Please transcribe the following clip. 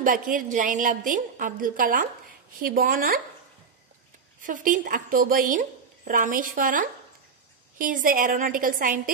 Bakir Jainulabdeen Abdul Kalam. He born on 15th October in Rameshwaram. He is the aeronautical scientist.